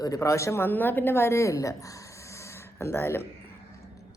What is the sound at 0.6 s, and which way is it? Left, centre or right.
Speech, left.